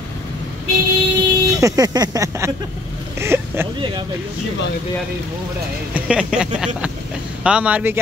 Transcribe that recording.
वो भी है भाई, वो भी। मंगते यार, मुंह बनाए। हाँ मार भी।